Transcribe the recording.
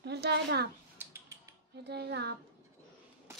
ไม่ได้ดับ ไม่ได้ดับ